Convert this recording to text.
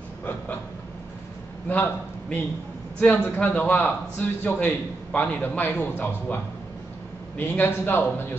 那你这样子看的话，是不是就可以把你的脉络找出来？你应该知道我们有。